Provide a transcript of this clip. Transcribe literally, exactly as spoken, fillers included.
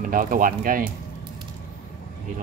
Mình đo cái hoành cái.